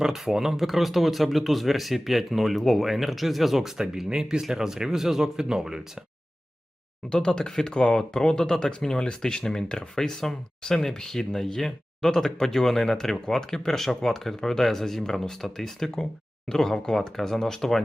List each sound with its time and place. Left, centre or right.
0.0 s speech: centre
7.1 s speech: centre